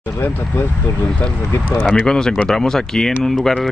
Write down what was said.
Renta, pues, por rentarlos aquí para... Amigos, nos encontramos aquí en un lugar